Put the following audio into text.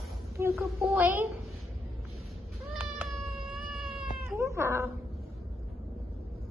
You good boy. Yeah.